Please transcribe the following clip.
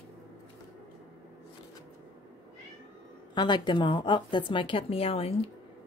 I like them all. Oh, that's my cat meowing.